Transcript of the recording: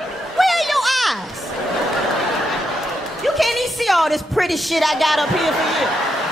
Where are your eyes? You can't even see all this pretty shit I got up here for you.